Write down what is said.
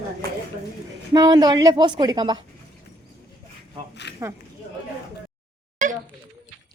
ಒಂದು ಒಳ್ಳೆ ಪೋಸ್ ಕೊಡಿ ಕಂಬ. ಹಾಂ.